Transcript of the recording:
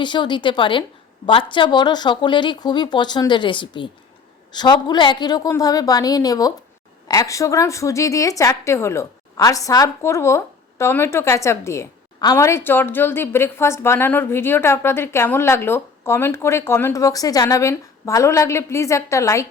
পিসেও দিতে পারেন। বাচ্চা বড় সকলেরই খুবই পছন্দের রেসিপি। সবগুলো একই রকমভাবে বানিয়ে নেব। 100 গ্রাম সুজি দিয়ে 4টে হলো। আর সার্ভ করব টমেটো ক্যাচাপ দিয়ে। আমার এই চটজলদি ব্রেকফাস্ট বানানোর ভিডিওটা আপনাদের কেমন লাগলো কমেন্ট করে কমেন্ট বক্সে জানাবেন। ভালো লাগলে প্লিজ একটা লাইক।